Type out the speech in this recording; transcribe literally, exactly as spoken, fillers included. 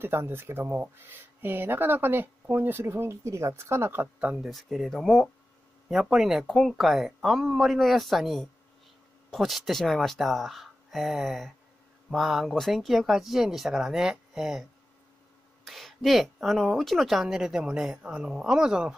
ってたんですけども、えー、なかなかね、購入する踏ん切りがつかなかったんですけれども、やっぱりね、今回、あんまりの安さに、ポチってしまいました。えー、まあ、ごせんきゅうひゃくはちじゅうえんでしたからね。えー、で、あの、うちのチャンネルでもね、あの、Amazon